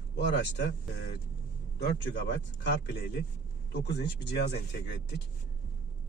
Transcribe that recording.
Bu araçta 4 GB CarPlay'li 9 inç bir cihaz entegre ettik.